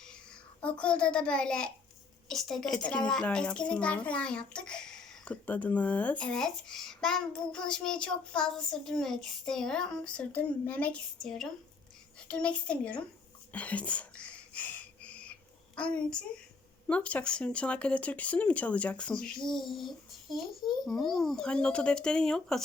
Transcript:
Okulda da böyle işte gösteriler, Etkinlikler yaptınız. etkinlikler falan yaptık. Kutladınız. Evet. Ben bu konuşmayı çok fazla sürdürmemek istiyorum. Sürdürmemek istiyorum. Sürdürmek istemiyorum. Evet. Onun için Ne yapacaksın şimdi? Çanakkale türküsünü mü çalacaksın? Evet. Hani nota defterin yok.